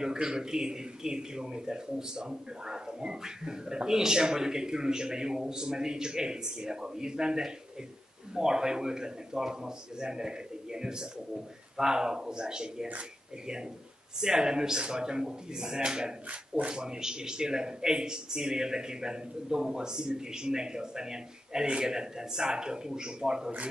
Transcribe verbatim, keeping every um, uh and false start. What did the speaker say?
Körülbelül két, két kilométert húztam a hátamon. Tehát én sem vagyok egy különösebben jó úszó, mert én csak evickélek a vízben, de egy marha jó ötletnek tartom azt, hogy az embereket egy ilyen összefogó vállalkozás, egy ilyen, egy ilyen szellem összetartja, amikor tízezer ember ott van, és, és tényleg egy cél érdekében dobog a szívük, és mindenki aztán ilyen elégedetten száll ki a túlsó partra, hogy.